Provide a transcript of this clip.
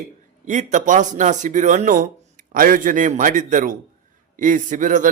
ಈ ತಪಾಸಣಾ ಶಿಬಿರವನ್ನು ಆಯೋಜನೆ ಮಾಡಿದ್ದರು. ಈ ಶಿಬಿರದಲ್ಲಿ.